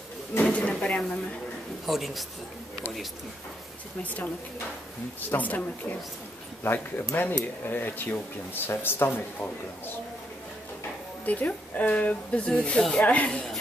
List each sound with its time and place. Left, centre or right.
0.4 s speech: centre
1.9 s a man's voice: centre
4.0 s speech: left
5.3 s speech: left
11.2 s speech: left